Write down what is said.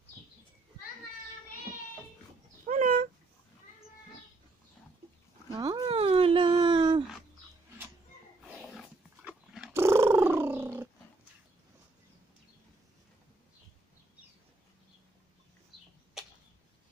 Hola. Hola.